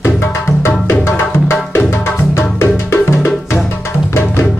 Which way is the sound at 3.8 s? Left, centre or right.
Left.